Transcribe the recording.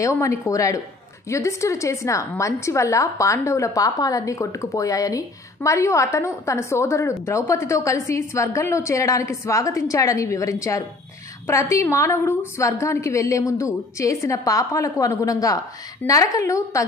లేవమని కోరాడు. యుధిష్ఠిరు చేసిన మంచి వల్ల పాండవుల పాపాలన్నీ కొట్టుకుపోయాయని మరియు అతను తన సోదరుడు ద్రౌపదితో కలిసి స్వర్గంలో చేరడానికి స్వాగతించాడని వివరించారు. ప్రతి మానవుడు స్వర్గానికి వెళ్లే ముందు చేసిన పాపాలకు అనుగుణంగా నరకంలో.